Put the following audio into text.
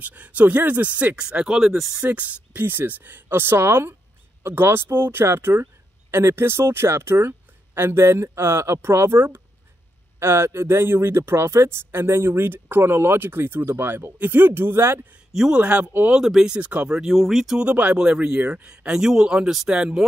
So here's the six. I call it the six pieces. A psalm, a gospel chapter, an epistle chapter, and then a proverb. Then you read the prophets, and then you read chronologically through the Bible. If you do that, you will have all the bases covered. You will read through the Bible every year, and you will understand more.